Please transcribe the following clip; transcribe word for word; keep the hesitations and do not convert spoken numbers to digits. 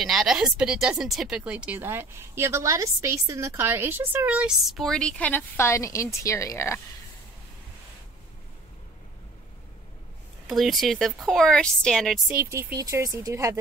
At us, but it doesn't typically do that. You have a lot of space in the car. It's just a really sporty, kind of fun interior. Bluetooth, of course, standard safety features. You do have the